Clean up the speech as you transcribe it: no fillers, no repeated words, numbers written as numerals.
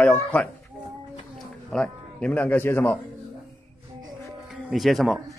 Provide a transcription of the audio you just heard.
加油，快！好来，你们两个写什么？你写什么？